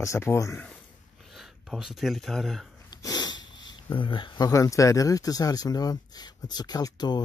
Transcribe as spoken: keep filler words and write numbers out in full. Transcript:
Passa på. Pausa till lite här. Det var skönt väder ute så här liksom. Det var inte så kallt och.